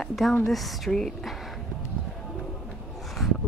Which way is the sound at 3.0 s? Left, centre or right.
Centre.